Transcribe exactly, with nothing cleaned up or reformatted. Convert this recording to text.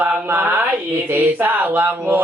งมหาอิติสาวังโม